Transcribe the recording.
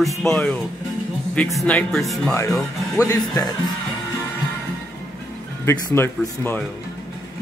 Smile. Big sniper smile. What is that? Big sniper smile.